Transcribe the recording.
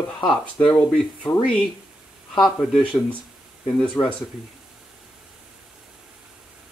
Hops. There will be 3 hop additions in this recipe.